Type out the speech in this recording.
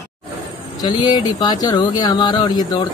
चलिए डिपार्चर हो गया हमारा और ये दौड़।